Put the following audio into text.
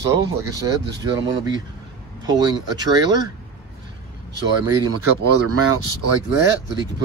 So, like I said, this gentleman will be pulling a trailer. So I made him a couple other mounts like that that he could put.